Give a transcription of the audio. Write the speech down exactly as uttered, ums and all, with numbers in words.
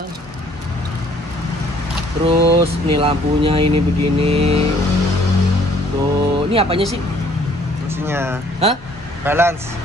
Terus nih lampunya ini begini. Tuh, ini apanya sih? Fungsinya. Hah? Balance.